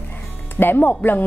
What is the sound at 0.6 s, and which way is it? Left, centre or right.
Speech, left.